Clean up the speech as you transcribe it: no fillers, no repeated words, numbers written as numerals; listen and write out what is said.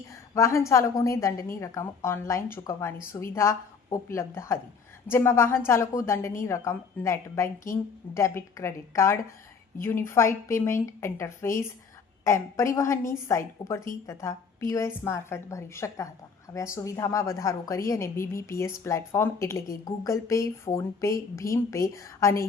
વાહન ચાલકોને દંડની રકમ ઓનલાઈન ચૂકવવાની સુવિધા ઉપલબ્ધ હતી, જેમાં વાહન ચાલકો દંડની રકમ net banking, debit credit card, unified payment interface, એમ પરિવહનની સાઇટ ઉપરથી તથા પીઓએસ મારફત ભરી શકતા હતા. હવે આ સુવિધામાં વધારો કરી અને બીબીપીએસ પ્લેટફોર્મ એટલે કે Google pay, PhonePe, Bhim pay અને